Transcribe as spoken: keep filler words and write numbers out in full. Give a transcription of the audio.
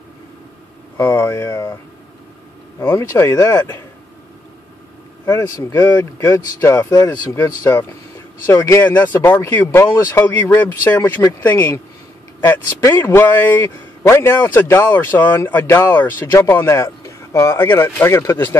Oh, yeah. Now, let me tell you that. That is some good, good stuff. That is some good stuff. So, again, that's the barbecue boneless hoagie rib sandwich McThingy at Speedway. Right now, it's a dollar, son. A dollar. So jump on that. Uh, I gotta, I gotta put this down.